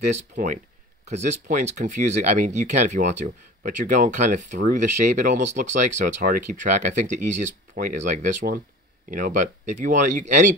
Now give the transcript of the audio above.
this point, because this point's confusing. I mean, you can if you want to, but you're going kind of through the shape, it almost looks like, so it's hard to keep track. I think the easiest point is like this one, you know, but if you want to, any